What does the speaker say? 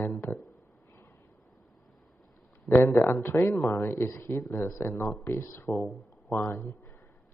Then the untrained mind is heedless and not peaceful. Why?